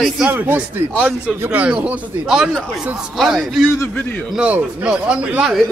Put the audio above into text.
Hostage. Unsubscribe. You're being a hostage. Subscribe. Unview the video. No, no, unview it.